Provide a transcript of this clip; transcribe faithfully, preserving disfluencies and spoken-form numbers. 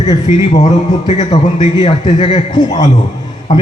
থেকে ফিরি বহরমপুর থেকে, তখন দেখি একটা জায়গায় খুব আলো। আমি।